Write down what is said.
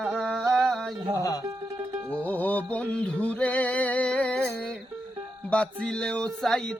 ও বন্ধুরে, বাঁচিলেও চাই।